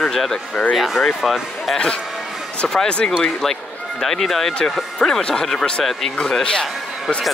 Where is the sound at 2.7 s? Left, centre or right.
Left.